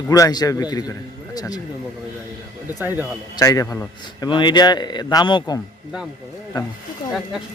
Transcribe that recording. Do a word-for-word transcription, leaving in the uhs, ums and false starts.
গুঁড়া হিসাবে বিক্রি করে। আচ্ছা আচ্ছা। বিভিন্ন রকমের যায় এটা। এটা চাহিদা ভালো। চাহিদা ভালো এবং এটা দামও কম। দাম কম। দাম। এক- একশো।